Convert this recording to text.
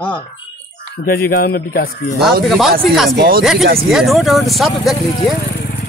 हाँ। मुखिया जी गांव में विकास किए हैं। बहुत विकास किए, बहुत देख लीजिए, रोड वोड सब देख लीजिए।